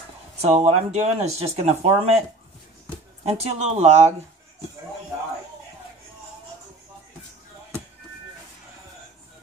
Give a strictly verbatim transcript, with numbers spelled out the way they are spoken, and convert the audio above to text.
So what I'm doing is just gonna form it into a little log.